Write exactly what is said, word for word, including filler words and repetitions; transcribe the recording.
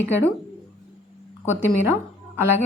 ఇక్కడ కొత్తిమీర అలాగే.